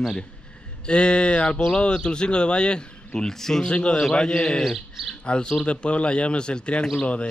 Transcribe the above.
Al poblado de Tulcingo de Valle. Tulcingo de Valle, al sur de Puebla, llámese el triángulo de